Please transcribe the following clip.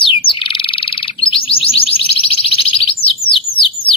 (no speech)